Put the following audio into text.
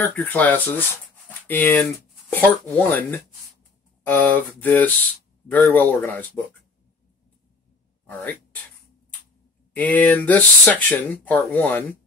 Character classes in part one of this very well organized book. All right. In this section, part one,